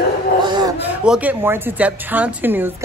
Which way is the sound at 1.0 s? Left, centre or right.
Centre.